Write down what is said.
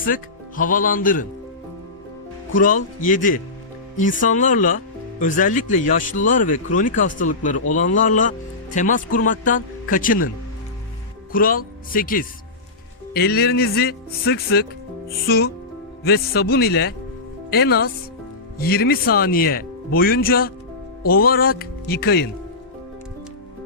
Sık havalandırın. Kural 7. İnsanlarla, özellikle yaşlılar ve kronik hastalıkları olanlarla temas kurmaktan kaçının. Kural 8. Ellerinizi sık sık su ve sabun ile en az 20 saniye boyunca ovarak yıkayın.